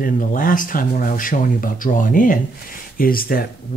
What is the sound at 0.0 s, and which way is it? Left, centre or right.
Speech, left.